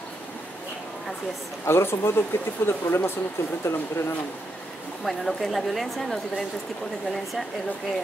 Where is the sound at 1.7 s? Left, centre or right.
Left.